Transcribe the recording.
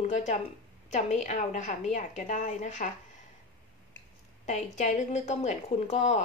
ก็จะไม่เอานะคะ ไม่อยากจะได้นะคะ แต่อีกใจลึกๆก็เหมือนคุณก็